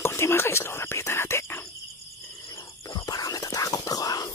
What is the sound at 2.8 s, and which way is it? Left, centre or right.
Whispering, left.